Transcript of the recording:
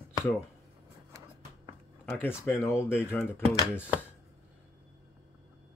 So I can spend all day trying to close this.